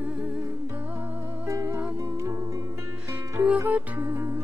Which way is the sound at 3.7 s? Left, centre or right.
Right.